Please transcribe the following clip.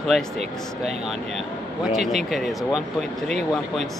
Plastics going on here. What do you think it is? A 1.3, 1.6?